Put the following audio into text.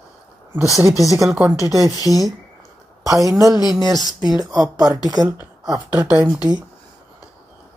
दुसरी physical quantity आहे v, final linear speed of particle after time t.